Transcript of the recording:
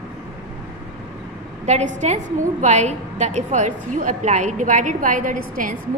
The distance moved by the efforts you apply divided by the distance.